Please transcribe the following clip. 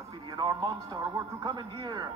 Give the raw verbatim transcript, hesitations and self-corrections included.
Ophidian or monster were to come in here.